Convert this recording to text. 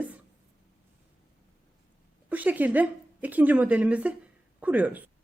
Bu şekilde ikinci modelimizi kuruyoruz.